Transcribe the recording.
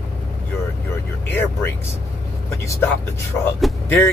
Your air brakes when you stop the truck. There.